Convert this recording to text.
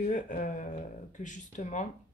Que justement.